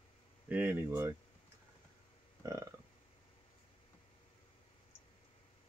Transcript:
Anyway.